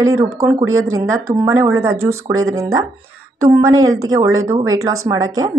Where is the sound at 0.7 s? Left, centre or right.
Right.